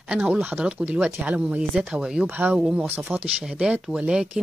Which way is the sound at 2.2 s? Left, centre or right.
Right.